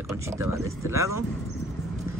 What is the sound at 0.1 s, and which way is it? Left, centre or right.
Speech, centre.